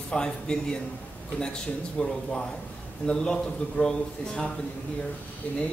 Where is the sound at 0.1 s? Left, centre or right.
Centre.